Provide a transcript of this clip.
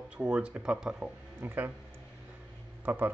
towards a putt-putt hole, okay? Putt-putt.